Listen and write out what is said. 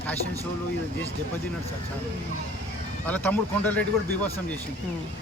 Fashion షోలు ఇది చేసి దెబ్బతిన్నాడు సార్ చాలా. వాళ్ళ తమ్ముడు కొండలరెడ్డి కూడా బీభత్సం చేసిండు.